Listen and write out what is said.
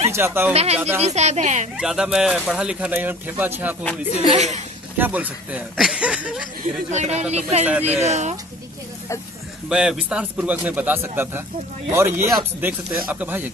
चाहता हूँ। बहन दीदी सब है। ज्यादा मैं पढ़ा लिखा नहीं हूँ, ठेपा छाप हूँ, इसीलिए क्या बोल सकते हैं। ग्रेजुएट रहता तो मैं शायद मैं विस्तार पूर्वक में बता सकता था। और ये आप देख सकते हैं, आपका भाई है।